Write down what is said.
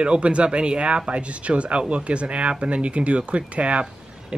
It opens up any app. I just chose Outlook as an app, and then you can do a quick tap and